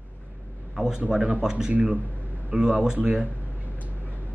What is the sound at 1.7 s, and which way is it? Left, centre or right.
Speech, right.